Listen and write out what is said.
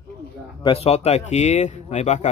O pessoal tá aqui na embarcação.